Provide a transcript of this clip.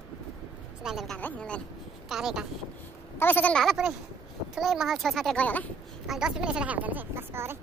दामी दामी कार है, कारै कार। तपाईँ सोच्नु भयो होला पुरै ठुलै महल छेउछाउतिर गयो होला, अनि डस्टबिन पनि यसरी राखेको हुँदैन चाहिँ लस्करै।